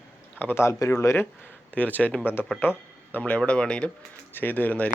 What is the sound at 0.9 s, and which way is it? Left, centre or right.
Speech, left.